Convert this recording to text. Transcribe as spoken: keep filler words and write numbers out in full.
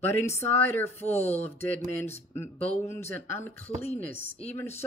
But inside are full of dead men's bones and uncleanness. Even so.